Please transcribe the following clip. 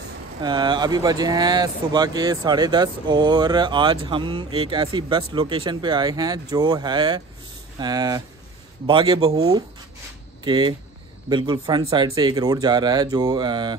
अभी बजे हैं सुबह के 10:30 और आज हम एक ऐसी बेस्ट लोकेशन पे आए हैं जो है बागे बहु के बिल्कुल फ्रंट साइड से एक रोड जा रहा है जो।